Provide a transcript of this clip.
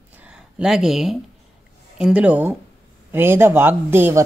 అలాగే ఇందులో వేద వాగ్దేవత.